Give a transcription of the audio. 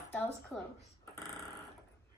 That was close.